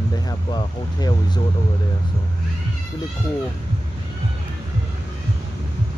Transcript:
They have a hotel resort over there, so really cool.